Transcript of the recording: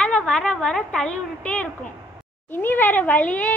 வர வர தள்ளி விட்டுட்டே இருக்கும். இனி வேற வழியே.